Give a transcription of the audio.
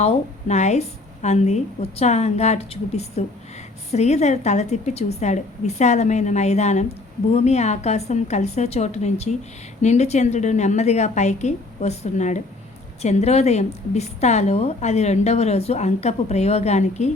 How nice అంది ఉత్సాహంగా అటు చూపిస్తూ. శ్రీధర్ తల తిప్పి చూశాడు. విశాలమైన మైదానం, భూమి ఆకాశం కలిసే చోటు నుంచి నిండు చంద్రుడు నెమ్మదిగా పైకి వస్తున్నాడు. చంద్రోదయం. బిస్తాలో అది రెండవ రోజు అంకపు ప్రయోగానికి.